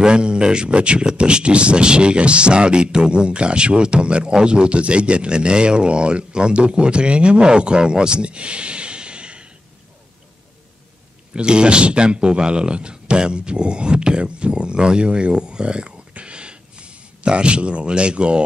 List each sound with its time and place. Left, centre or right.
0.0 s speech: right
11.3 s speech: right